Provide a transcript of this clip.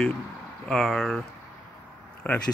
Are actually.